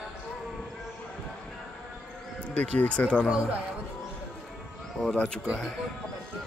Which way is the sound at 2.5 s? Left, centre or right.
Left.